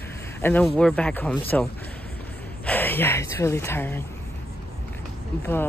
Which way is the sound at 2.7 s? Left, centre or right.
Centre.